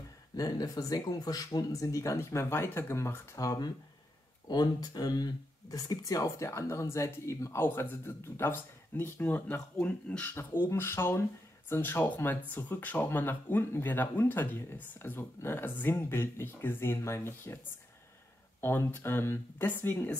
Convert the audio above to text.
ne, in der Versenkung verschwunden sind, die gar nicht mehr weitergemacht haben. Und das gibt es ja auf der anderen Seite eben auch. Also du darfst nicht nur nach unten, nach oben schauen, sondern schau auch mal zurück, schau auch mal nach unten, wer da unter dir ist. Also, ne, also sinnbildlich gesehen meine ich jetzt. Und deswegen ist